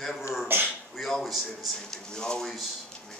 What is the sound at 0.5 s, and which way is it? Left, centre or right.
Speech, right.